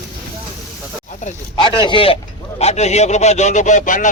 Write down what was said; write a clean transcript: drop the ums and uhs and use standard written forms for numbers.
1800, 1801 रुपये, 2 रुपये, 50.